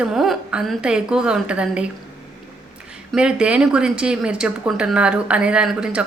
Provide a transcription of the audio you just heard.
అంత ఎక్కువగా ఉంటుందండి. మీరు దేని గురించి మీరు చెప్పుకుంటున్నారు అనే దాని గురించి.